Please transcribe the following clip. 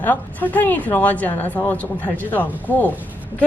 설탕이 들어가지 않아서 조금 달지도 않고.